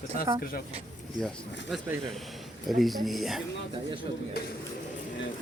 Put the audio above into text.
15 крижак. Ясно. 25 гривень. Різні є.